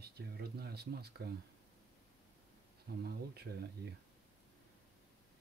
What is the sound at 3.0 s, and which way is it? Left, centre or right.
Speech, right.